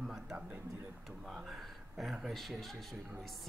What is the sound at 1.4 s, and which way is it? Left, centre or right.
A man's voice, centre.